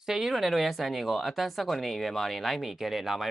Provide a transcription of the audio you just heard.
ဆေဂျီရိုနယ်ဒိုရဲ့စံချိန်ကိုအသက်17နှစ်အရွယ်မှာတင်လိုက်မီခဲ့တဲ့လာမိုင်း။